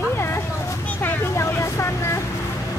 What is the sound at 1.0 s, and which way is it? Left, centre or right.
Vehicle, left.